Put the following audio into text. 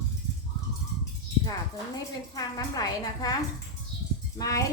ค่ะตรงนี้เป็นทางน้ำไหลนะคะ ไม้